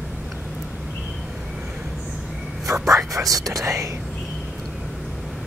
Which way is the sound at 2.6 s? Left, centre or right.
Right.